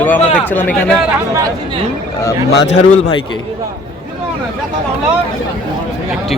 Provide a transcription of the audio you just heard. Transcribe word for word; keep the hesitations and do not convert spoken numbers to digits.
এবার আমরা দেখছিলাম এখানে আহ, মাজহারুল ভাইকে একটি।